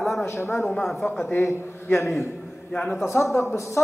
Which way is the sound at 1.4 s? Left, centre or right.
Left.